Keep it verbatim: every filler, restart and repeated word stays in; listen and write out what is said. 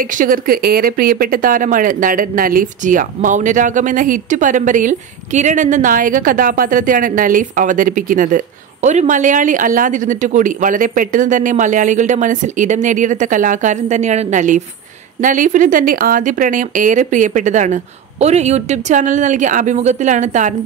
പ്രേക്ഷകർക്ക് ഏറെ പ്രിയപ്പെട്ട താരമാണ് നടൻ നലീഫ് ജിയ. മൗനരാഗം എന്ന ഹിറ്റ് പരമ്പരയിൽ കിരൺ എന്ന നായക കഥാപാത്രത്തെയാണ് നലീഫ് അവതരിപ്പിക്കുന്നത്. ഒരു മലയാളി അല്ലാതിരുന്നിട്ട് കൂടി വളരെ പെട്ടെന്ന് തന്നെ മലയാളികളുടെ മനസ്സിൽ ഇടം നേടിയെടുത്ത കലാകാരൻ തന്നെയാണ് നലീഫ്. നലീഫിന് തന്റെ ആദ്യ പ്രണയം ഏറെ പ്രിയപ്പെട്ടതാണ്. ഒരു യൂട്യൂബ് ചാനൽ നൽകിയ അഭിമുഖത്തിലാണ് താരം.